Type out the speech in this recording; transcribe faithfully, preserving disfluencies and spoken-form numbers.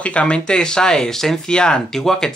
Lógicamente esa esencia antigua que